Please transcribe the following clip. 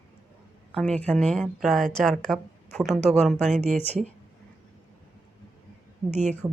আমি এখানে প্রায় 4 কাপ ফুটন্ত গরম পানি দিয়েছি। দিয়ে খুব